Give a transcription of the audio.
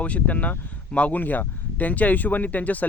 औषध त्यांना मागून घ्या. त्यांच्या हिशोबाने त्यांच्या.